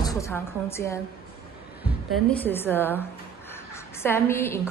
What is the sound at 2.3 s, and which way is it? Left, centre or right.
Speech, centre.